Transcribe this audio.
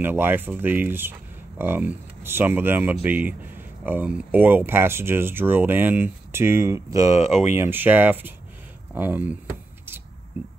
The life of these. Some of them would be oil passages drilled in to the OEM shaft.